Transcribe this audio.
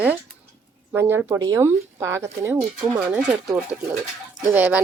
മഞ്ഞൾപ്പൊടിയും പാകത്തിന് ഉപ്പുമാണ് ചേർത്ത് കൊടുത്തിട്ടുള്ളത്. ഇത് വേവാൻ.